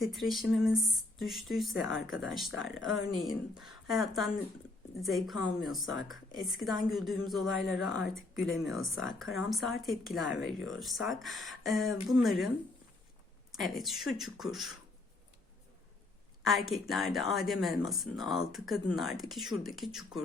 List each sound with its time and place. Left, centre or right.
0.0 s speech: centre
5.8 s speech: left
6.1 s speech: centre
13.6 s speech: centre
16.5 s speech: centre